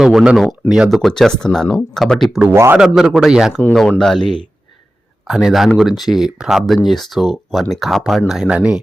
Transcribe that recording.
ఉండను, నీ వద్దకు వచ్చేస్తున్నాను. కాబట్టి ఇప్పుడు వారందరూ కూడా ఏకంగా ఉండాలి అనే దాని గురించి ప్రార్థన చేస్తూ వారిని కాపాడిన ఆయన అని.